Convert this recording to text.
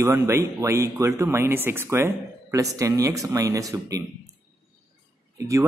Given by y equal to minus x square plus 10x minus 15. Given.